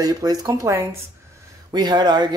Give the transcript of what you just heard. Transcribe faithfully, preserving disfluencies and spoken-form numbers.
You placed complaints. We heard arguments.